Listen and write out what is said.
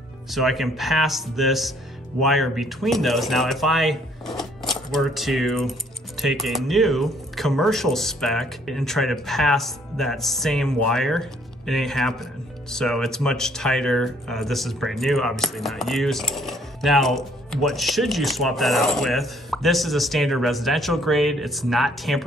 So I can pass this wire between those. Now, if I were to take a new commercial spec and try to pass that same wire, it ain't happening. So it's much tighter. This is brand new, obviously not used. Now, what should you swap that out with? This is a standard residential grade. It's not tamper